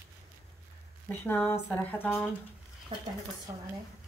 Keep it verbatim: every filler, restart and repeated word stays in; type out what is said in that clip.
نحن صراحة فتح لك الصحون عليه.